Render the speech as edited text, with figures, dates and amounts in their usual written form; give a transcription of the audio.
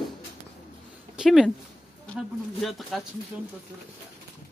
Kimin? Aha, bunun fiyatı kaçmış, onu da soracağım.